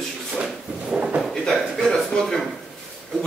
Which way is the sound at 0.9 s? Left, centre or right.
Right.